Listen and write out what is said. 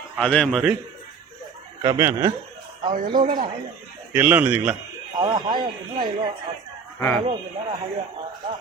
அதே மாதிரி கபியானு. எல்லாம் இல்லைங்களா? ஆ.